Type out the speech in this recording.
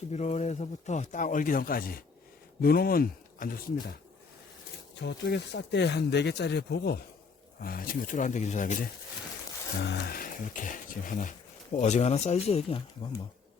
11월에서부터 땅 얼기 전까지 눈 오면 안 좋습니다. 저쪽에서 싹대 한 4개짜리 보고, 지금 이쪽으로 안 되긴 좋아, 그지? 이렇게 지금 하나, 뭐 어지간한 사이즈예요, 그냥. 이건 뭐.